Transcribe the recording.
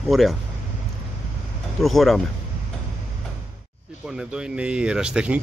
Ωραία. Προχωράμε. Λοιπόν, εδώ είναι η ερασιτέχνη.